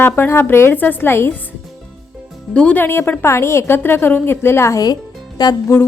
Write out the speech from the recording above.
आपण हा ब्रेडचा स्लाइस दूध आणि आपण पाणी एकत्र करून घेतलेलं आहे, त्यात बुडवून.